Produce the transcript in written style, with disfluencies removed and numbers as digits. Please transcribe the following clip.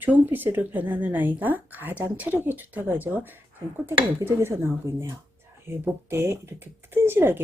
주홍빛으로 변하는 아이가 가장 체력이 좋다고 하죠. 지금 꽃대가 여기저기서 나오고 있네요. 자, 목대 이렇게 튼실하게.